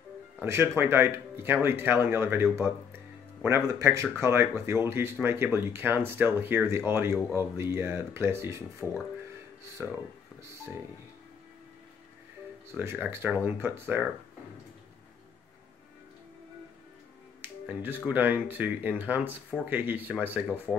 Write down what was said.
And I should point out, you can't really tell in the other video, but whenever the picture cut out with the old HDMI cable, you can still hear the audio of the PlayStation 4. So let's see. So there's your external inputs there. And you just go down to Enhance 4K HDMI signal.